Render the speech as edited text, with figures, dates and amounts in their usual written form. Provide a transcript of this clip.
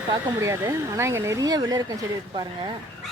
பார்க்க முடியாது. ஆனால் இங்கே நிறைய வெள்ளெருக்கன் செடி இருக்குது பாருங்கள்.